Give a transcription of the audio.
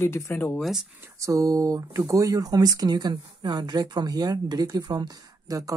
Different OS. So to go your home screen, you can drag from here directly from the.